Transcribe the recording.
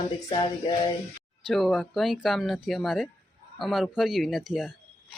રિક્ષા આવી ગઈ. જો આ કંઈ કામ નથી અમારે, અમારું ફર્યું નથી આ.